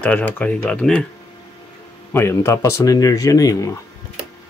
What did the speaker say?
Tá já carregado, né? Olha, não tá passando energia nenhuma.